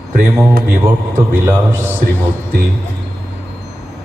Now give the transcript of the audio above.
প্রেম বিবর্ত বিলাস শ্রীমূর্তি।